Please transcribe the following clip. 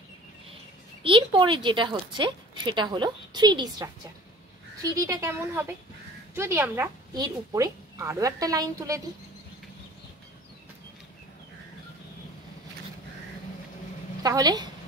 এরপরে যেটা হচ্ছে সেটা হলো 3D structure. 3Dটা কেমন হবে? যদি আমরা এর উপরে আরও একটা লাইন তুলে দিই, তাহলে।